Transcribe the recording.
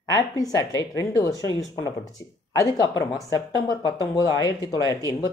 Apple satellite 2 வருஷம் use பண்ணப்பட்டுச்சு. அதுக்கப்புறமா September 19, 1980.